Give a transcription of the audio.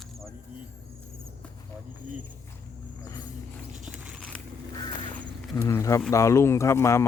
ขอดีๆ ขอดีๆ ครับดาวรุ่งครับมา